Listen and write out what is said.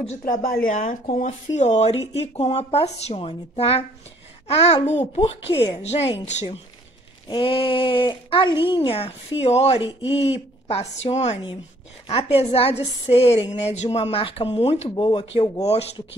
De trabalhar com a Fiori e com a Passione, tá? Ah, Lu, por quê? Gente, a linha Fiori e Passione, apesar de serem, né, de uma marca muito boa que eu gosto, que